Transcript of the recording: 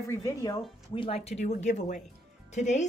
Every video, we like to do a giveaway. Today's